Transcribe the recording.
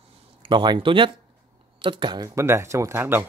Bảo hành tốt nhất tất cả các vấn đề trong một tháng đầu.